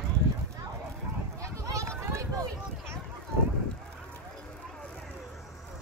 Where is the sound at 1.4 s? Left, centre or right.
Right.